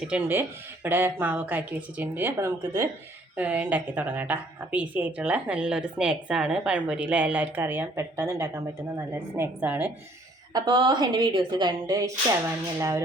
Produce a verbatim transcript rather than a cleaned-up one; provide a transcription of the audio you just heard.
വെച്ചിട്ടുണ്ട്. ഇവിടെ മാവൊക്കെ ആക്കി വെച്ചിട്ടുണ്ട്. അപ്പോൾ നമുക്കിത് ഉണ്ടാക്കി തുടങ്ങാം കേട്ടോ. അപ്പോൾ ഈസി ആയിട്ടുള്ള നല്ലൊരു സ്നാക്സാണ് പഴംപൊരിയിലെ. എല്ലാവർക്കും അറിയാം, പെട്ടെന്ന് ഉണ്ടാക്കാൻ പറ്റുന്ന നല്ലൊരു സ്നാക്സാണ്. അപ്പോൾ എന്റെ വീഡിയോസ് കണ്ട് ഇഷ്ടമാണെങ്കിൽ എല്ലാവരും.